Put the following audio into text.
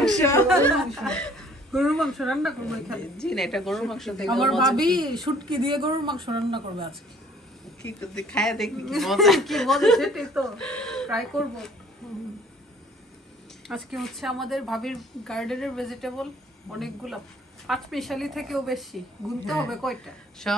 গরুর মাংস রান্না করবো এখানে। জি না, এটা গরুর মাংস থেকে আমার ভাবি শুটকি দিয়ে গরুর মাংস রান্না করবে আজকে। কি খায়া দেখবি কি মজা, কি মজা, সেটাই তো ট্রাই করব। আজকে হচ্ছে আমাদের ভাবির গার্ডেনের ভেজিটেবল অনেকগুলো, 5 মিশালি থেকেও বেশি, গুনতে হবে কয়টা।